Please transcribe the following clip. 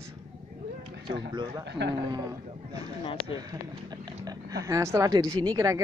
Jomblo, Pak. Nasib. Nah, setelah dari sini kira-kira.